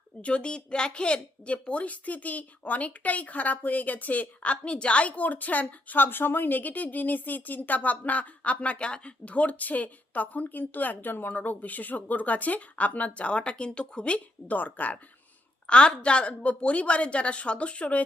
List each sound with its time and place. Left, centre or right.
0.2 s speech: left
15.6 s a woman's voice: centre